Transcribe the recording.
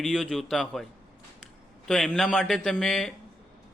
Video જોતા હોય તો એમના માટે તમે.